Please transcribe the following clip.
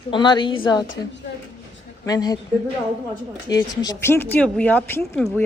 Onlar iyi zaten. Manhattan. Ben böyle aldım acaba. 70. Pink diyor bu ya. Pink mi bu ya?